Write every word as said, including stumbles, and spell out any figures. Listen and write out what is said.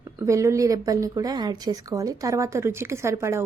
వెల్లుల్లి రెబ్బల్ని కూడా యాడ్ చేసుకోవాలి. తర్వాత రుచికి సరిపడా.